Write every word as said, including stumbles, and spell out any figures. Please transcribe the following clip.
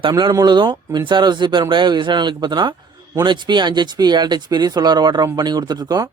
தமிழ்நாடு முழுவதும் மின்சார வசதி பெற முடியாத விவசாயிகளுக்கு பார்த்தீங்கன்னா மூணு ஹெச்பி, அஞ்சு ஹெச்பி, ஏழு HP solar water பண்ணி கொடுத்துட்ருக்கோம்.